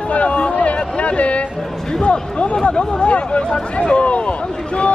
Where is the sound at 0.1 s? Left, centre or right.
Left.